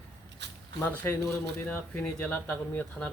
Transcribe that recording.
মাদ্রাসায় নূরে মদিনা, ফেনী জেলার দাগনভূঞা থানার।